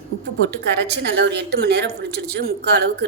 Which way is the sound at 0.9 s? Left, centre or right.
Right.